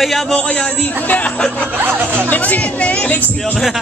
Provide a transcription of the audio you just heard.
Kaya mo kaya ni. Lip sync. Lip sync.